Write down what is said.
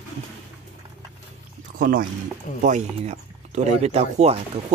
ปลาค่อน้อยนี่ปล่อยให้แล้ว ตัวใดเป็นตาคั่วก็คั่